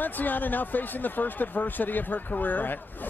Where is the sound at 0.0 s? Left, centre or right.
Left.